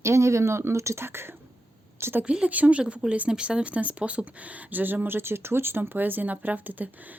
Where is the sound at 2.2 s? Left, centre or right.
Centre.